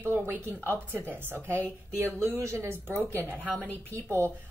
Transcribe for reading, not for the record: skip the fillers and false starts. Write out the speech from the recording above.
People are waking up to this, okay? The illusion is broken at how many people